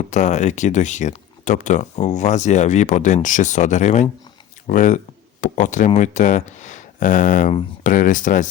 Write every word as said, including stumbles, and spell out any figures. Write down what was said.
Та який дохід. Тобто у вас є V I P один шістсот гривень, ви отримуєте е, при реєстрації.